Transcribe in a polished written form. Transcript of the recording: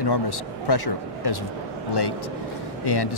Enormous pressure as of late, and to